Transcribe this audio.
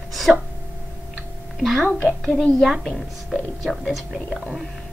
So, now get to the yapping stage of this video.